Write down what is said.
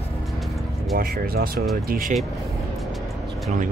The washer is also a D shape, so it can only go